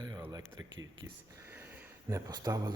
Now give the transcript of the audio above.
Електрики якісь не поставили.